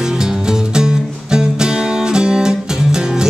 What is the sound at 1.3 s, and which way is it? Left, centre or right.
Music, centre.